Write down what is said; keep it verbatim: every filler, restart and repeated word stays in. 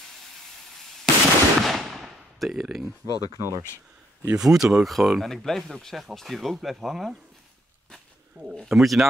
Tering. Wat een knallers. Je voelt hem ook gewoon. En ik blijf het ook zeggen, als die rook blijft hangen. Oh. Dan moet je na.